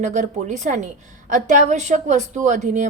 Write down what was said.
नगर पोलिसांनी अत्यावश्यक वस्तू अधिनियम.